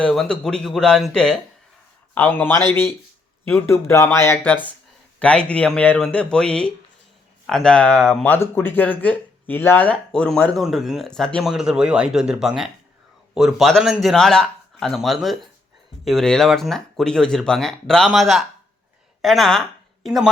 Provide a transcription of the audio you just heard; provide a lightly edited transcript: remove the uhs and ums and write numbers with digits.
வந்து குடிக்கக்கூடாதுன்ட்டு அவங்க மனைவி YouTube drama actors Gayatri அம்மையார் வந்து போய் அந்த மது குடிக்கிறதுக்கு இல்லாத ஒரு மருந்து ஒன்று இருக்குங்க. சத்தியமங்கலத்தில் போய் வாங்கிட்டு வந்திருப்பாங்க. ஒரு 15 நாளாக அந்த மருந்து இவர் இளவரசனை குடிக்க வச்சுருப்பாங்க. ட்ராமா தான். ஏன்னா இந்த.